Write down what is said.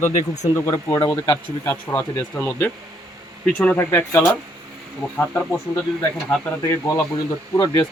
দিয়ে খুব সুন্দর করে পুরোটার মধ্যে কাটছবি কাজ করা আছে ড্রেসটার মধ্যে। পিছনে থাকবে এক কালার এবং হাতার পোর্শনটা যদি দেখেন, হাতার থেকে গলা পর্যন্ত পুরো ড্রেস।